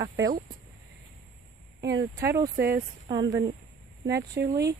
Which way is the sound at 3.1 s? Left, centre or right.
Centre.